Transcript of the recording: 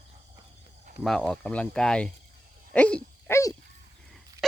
มาออกกำลังกาย เอ้ยเอ้ย